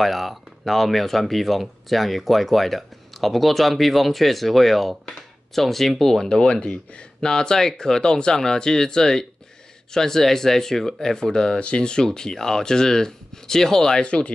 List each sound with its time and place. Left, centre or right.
0.0 s speech: centre
14.0 s speech: left